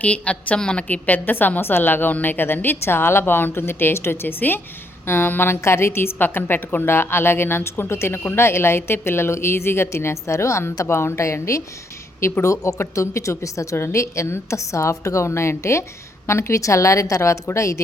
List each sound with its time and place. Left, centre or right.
0.0 s a woman's voice: left
5.5 s a woman's voice: left
13.7 s a woman's voice: left